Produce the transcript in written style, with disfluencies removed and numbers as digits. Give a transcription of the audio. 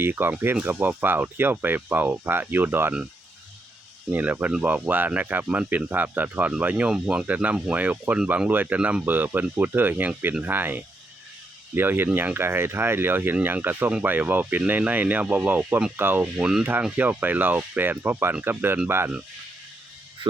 กองเพลก็บ่ฟ้าวเที่ยวไปเฝ้าพระอยู่ดอน นี่แหละเพิ่นบอกว่านะครับ มันเป็นภาพสะท้อนว่าโยมห่วงแต่นำหวย คนหวังรวยแต่นำเบอร์ เพิ่นผู้เธอแฮ่งเป็นฮ้าย เหลียวเห็นหยังก็ให้ทาย เหลียวเห็นหยังก็ส่งใบ้ เว้าเป็นในๆ แนวบ่เว้าความเก่า หนทางเที่ยวไปเล่าแปนพอปานกับเดินบ้าน